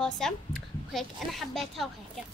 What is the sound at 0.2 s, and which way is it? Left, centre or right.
A child's voice, centre.